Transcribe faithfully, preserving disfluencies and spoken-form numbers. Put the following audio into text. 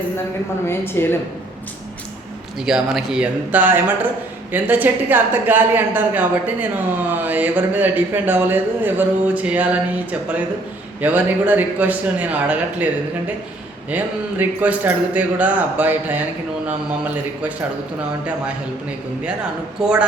దానికి మనం ఏం చేయలేం. ఇక మనకి ఎంత ఏమంటారు, ఎంత చెట్టుకి అంత గాలి అంటారు కాబట్టి నేను ఎవరి మీద డిపెండ్ అవ్వలేదు, ఎవరు చేయాలని చెప్పలేదు, ఎవరిని కూడా రిక్వెస్ట్ నేను అడగట్లేదు. ఎందుకంటే ఏం రిక్వెస్ట్ అడిగితే కూడా అబ్బాయి టయానికి నువ్వు నా మమ్మల్ని రిక్వెస్ట్ అడుగుతున్నావు అంటే మా హెల్ప్ నీకు ఉంది అని అనుకోవడానికి.